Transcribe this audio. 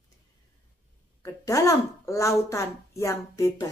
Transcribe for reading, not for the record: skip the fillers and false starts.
Ke dalam lautan yang bebas.